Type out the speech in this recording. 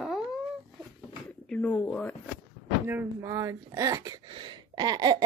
You know what? Never mind.